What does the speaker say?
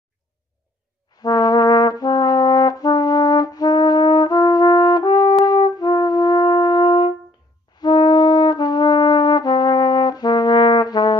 (no speech)